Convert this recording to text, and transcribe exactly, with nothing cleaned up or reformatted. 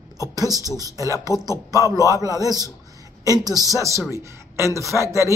Epistles. El apóstol Pablo habla de eso. Intercessory. And the fact that he